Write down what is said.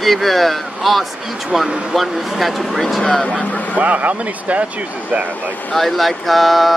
Give us each one statue for each member. Wow, how many statues is that? Like.